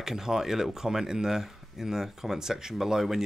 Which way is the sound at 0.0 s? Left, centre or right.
Centre.